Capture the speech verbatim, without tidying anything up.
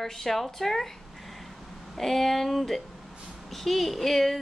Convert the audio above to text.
Our shelter, and he is.